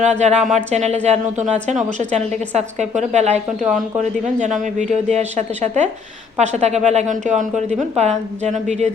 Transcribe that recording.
যারা আমার চ্যানেলে যারা নতুন আছেন অবশ্যই চ্যানেলটিকে সাবস্ক্রাইব করে বেল আইকনটি অন করে দিবেন, যেন আমি ভিডিও দেওয়ার সাথে সাথে পাশে থাকা বেল আইকনটি অন করে দিবেন, যেন ভিডিও।